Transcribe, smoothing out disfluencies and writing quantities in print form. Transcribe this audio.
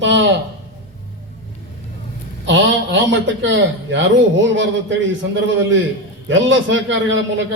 ಆ ಮಟ್ಟಕ್ಕೆ ಯಾರೂ ಹೋಗಬಾರ್ದು ಅಂತೇಳಿ ಈ ಸಂದರ್ಭದಲ್ಲಿ ಎಲ್ಲ ಸಹಕಾರಿಗಳ ಮೂಲಕ.